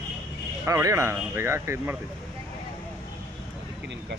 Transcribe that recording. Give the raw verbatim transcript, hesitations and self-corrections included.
ಅಣ್ಣ, ಹೊಡಿಯೋಣ, ಯಾಕೆ ಇದು ಮಾಡ್ತೀವಿ? ಅದಕ್ಕೆ ನಿನ್ನ.